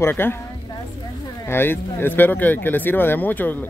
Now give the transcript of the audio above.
Por acá. Ay, gracias. Ahí espero que les sirva de mucho.